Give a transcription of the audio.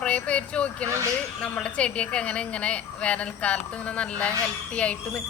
കുറേ പേര് ചോദിക്കുന്നുണ്ട് നമ്മുടെ ചെടിയൊക്കെ എങ്ങനെ ഇങ്ങനെ വേനൽക്കാലത്ത് ഇങ്ങനെ നല്ല ഹെൽത്തി ആയിട്ട് നിൽക്കും.